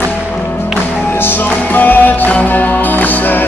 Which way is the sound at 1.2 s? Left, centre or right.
Left.